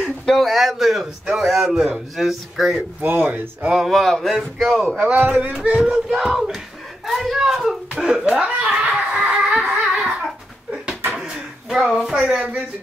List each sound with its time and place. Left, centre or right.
0.0 s speech: centre
3.0 s speech: right
3.6 s speech: centre
3.9 s speech: centre
4.9 s speech: right
5.6 s speech: centre
6.0 s speech: centre
8.6 s a sound: centre
12.1 s speech: centre